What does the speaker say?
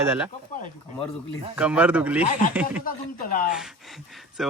झाला? कमर दुखली. कंबर दुखली. सो.